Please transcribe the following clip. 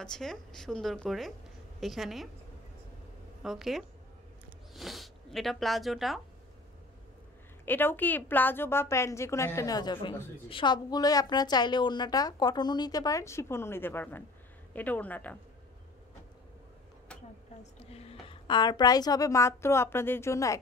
আছে সুন্দর করে এখানে। ওকে, এটা প্লাজোটা, এটাও কি প্লাজো বা প্যান্ট যে কোনো একটা নেওয়া যাবে। সবগুলোই আপনারা চাইলে ওড়নাটা কটনও নিতে পারেন, শিফনও নিতে পারবেন। এটা ওড়নাটা। আর প্রাইস হবে মাত্র আপনাদের জন্য।